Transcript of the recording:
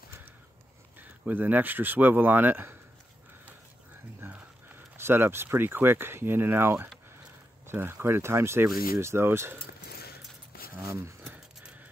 With an extra swivel on it. And setup's pretty quick, in and out. It's quite a time saver to use those.